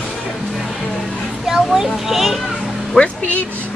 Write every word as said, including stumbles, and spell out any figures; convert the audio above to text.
Where's Peach? Where's Peach?